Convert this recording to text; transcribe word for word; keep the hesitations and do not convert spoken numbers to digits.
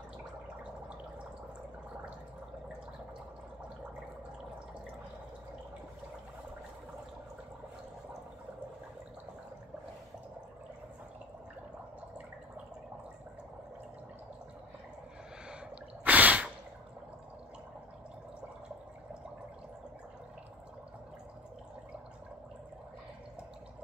(no speech)